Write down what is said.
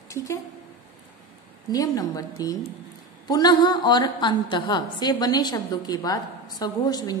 ठीक है। नियम नंबर 3, पुनः और अंतः से बने शब्दों के बाद सघोष